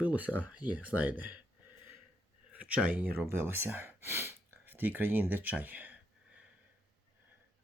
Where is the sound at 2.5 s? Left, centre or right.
Right.